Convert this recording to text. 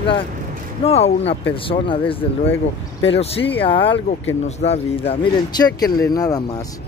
No a una persona, desde luego, pero sí a algo que nos da vida. Miren, chéquenle nada más.